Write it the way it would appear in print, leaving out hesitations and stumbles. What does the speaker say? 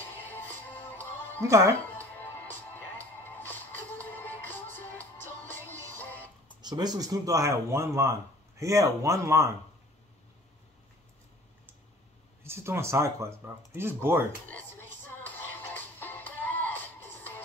Okay. So basically, Snoop Dogg had one line. He had one line. He's just doing side quests, bro. He's just bored.